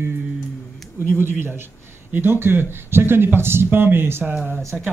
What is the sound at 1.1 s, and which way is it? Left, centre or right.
Speech, right.